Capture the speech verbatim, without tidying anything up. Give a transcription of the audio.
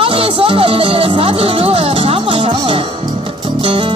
Okey, solo kita kira satu, dua, sama-sama.